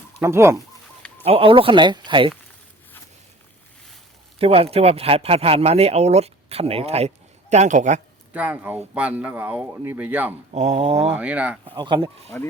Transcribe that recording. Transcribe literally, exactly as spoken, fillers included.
น้ำท่วม เอาเอารถคันไหนไถที่ว่าที่ว่าผ่านผ่านผ่านมานี่เอารถคันไหนไถจ้างเขากะ จ้างเขาปั้นแล้วก็เอานี่ไปย่ำ อ๋อ หลังนี้นะ เอาคันนี้ อันนี้